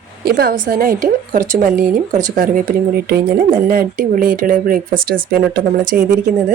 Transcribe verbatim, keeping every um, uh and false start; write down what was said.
ഇപ്പോൾ അവസാനമായിട്ട് കുറച്ച് മല്ലിയിലും കുറച്ച് കറിവേപ്പിലയും കൂടി ഇട്ട് കഴിഞ്ഞാൽ നല്ല അടിപൊളിയായിട്ടുള്ള ബ്രേക്ക്ഫാസ്റ്റ് റെസിപ്പിയാണ് കേട്ടോ നമ്മൾ ചെയ്തിരിക്കുന്നത്.